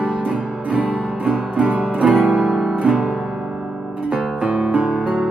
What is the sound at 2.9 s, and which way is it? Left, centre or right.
Music, right.